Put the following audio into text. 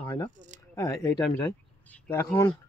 হয় না, হ্যাঁ, এই টাইমটাই। তো এখন।